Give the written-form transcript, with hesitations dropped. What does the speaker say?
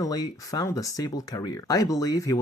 Found a stable career. I believe he